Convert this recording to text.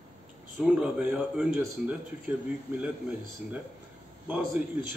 Sonra veya öncesinde Türkiye Büyük Millet Meclisi'nde bazı ilçe